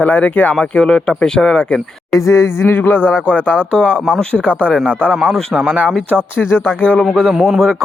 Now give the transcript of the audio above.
ফেলায় রেখে আমাকে হলো একটা প্রেশারে রাখেন। এই যে এই জিনিসগুলো যারা করে তারা তো মানুষের কাতারে না, তারা মানুষ না। মানে আমি চাচ্ছি যে তাকে হলো মুখে যে মন ভরে।